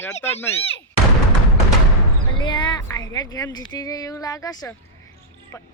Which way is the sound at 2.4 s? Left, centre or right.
Centre.